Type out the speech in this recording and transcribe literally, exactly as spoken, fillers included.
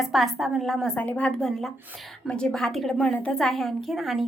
Pasta बनला, मसाले भात बनला, म्हणजे भात इकडे बनतच आहे आणखीन. आणि.